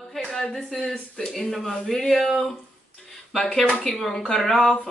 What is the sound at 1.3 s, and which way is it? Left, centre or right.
Speech, centre.